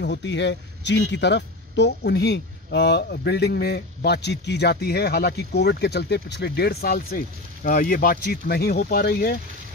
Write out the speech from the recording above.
होती है चीन की तरफ तो उन्हीं बिल्डिंग में बातचीत की जाती है। हालांकि कोविड के चलते पिछले 1.5 साल से ये बातचीत नहीं हो पा रही है।